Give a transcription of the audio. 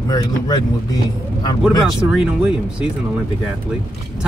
Mary Lou Retton would be honorable What about mention. Serena Williams? She's an Olympic athlete.